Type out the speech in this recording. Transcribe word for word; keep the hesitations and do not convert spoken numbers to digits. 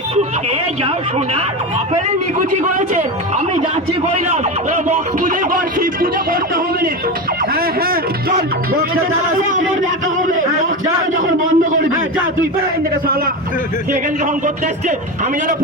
একটু খেয়ে যাও সোনা। আপেলে নিকুচি করেছে, আমি যাচ্ছি কইলাম, তোরা বক্স পুজো কর, শিব পুজো করতে হবে না। হ্যাঁ হ্যাঁ চল, বক্সটা চালা। আবার দেখা হবে। হ্যাঁ, যা। যখন বন্ধ করবি। হ্যাঁ যা, তুই বেরো এখান থেকে শালা। এখানে যখন করতে এসছে আমি যেন।